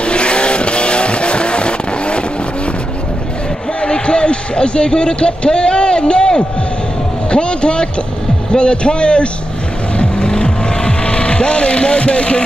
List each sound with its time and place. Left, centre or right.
0.0 s vehicle: left
3.8 s a sound: left
8.5 s a man's voice: left
9.9 s vehicle: left